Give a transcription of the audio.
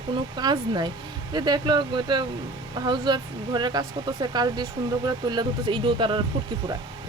কোনো কাজ নাই, যে দেখলো এটা হাউস ওয়াইফ ঘরের কাজ করতেছে, কাজ দিয়ে সুন্দর করে তুলে ধরতেছে, এইটাও তারা ফুটকি ফুরায়।